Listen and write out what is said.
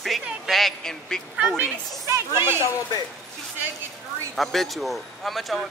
Big back and big booties. How much I want bet? She said get 3. I bet you won't. How much I want?